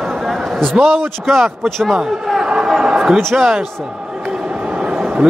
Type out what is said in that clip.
Знову чеках починай. Включаєшся.